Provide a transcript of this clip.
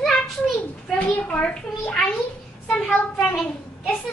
It's actually really hard for me. I need some help from Indy. This is